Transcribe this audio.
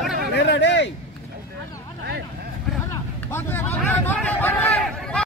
நேரா டேய்.